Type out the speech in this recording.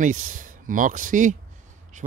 Canis Maxi, és